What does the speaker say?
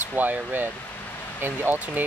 Wire red, and the alternator.